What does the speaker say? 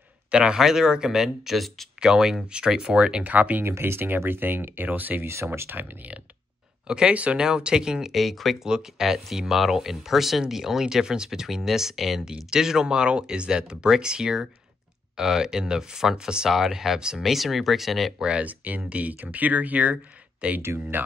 then I highly recommend just going straight for it and copying and pasting everything. It'll save you so much time in the end. Okay, so now taking a quick look at the model in person, the only difference between this and the digital model is that the bricks here in the front facade have some masonry bricks in it, whereas in the computer here, they do not.